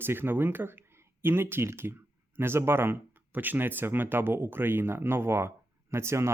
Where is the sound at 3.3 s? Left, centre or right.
Right.